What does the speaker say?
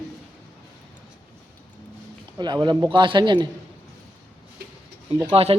Wala, walang bukasan yan eh. Ang bukasan.